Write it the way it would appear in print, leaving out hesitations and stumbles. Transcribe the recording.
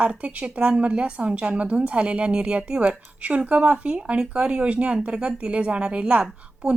आर्थिक क्षेत्रांमधल्या संचांमधून झालेल्या निर्यातीवर शुल्कमाफी आणि कर योजनेअंतर्गत दिले जाणारे लाभ. पुन्हा.